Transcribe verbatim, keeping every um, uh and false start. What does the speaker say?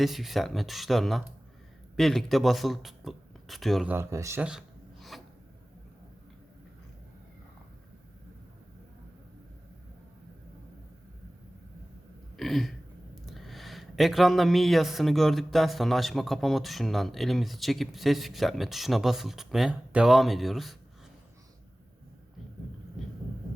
Ses yükseltme tuşlarına birlikte basılı tut- tutuyoruz arkadaşlar. Ekranda Mi yazısını gördükten sonra açma kapama tuşundan elimizi çekip ses yükseltme tuşuna basılı tutmaya devam ediyoruz.